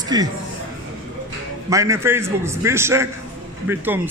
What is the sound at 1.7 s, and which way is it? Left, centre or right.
A man's voice, centre.